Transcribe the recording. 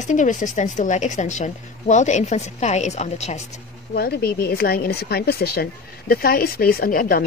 The resistance to leg extension while the infant's thigh is on the chest. While the baby is lying in a supine position, the thigh is placed on the abdomen.